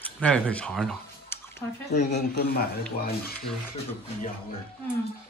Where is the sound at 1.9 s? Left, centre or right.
Left.